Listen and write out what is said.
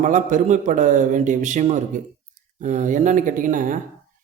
நம்மளாம் பெருமைப்பட வேண்டிய விஷயமும் இருக்குது. என்னென்னு கேட்டிங்கன்னா,